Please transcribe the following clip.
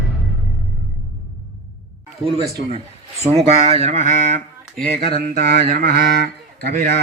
పూలు వేస్తున్నాను. సుముఖాయ నమః, ఏకదంతాయ నమః, కపిలా.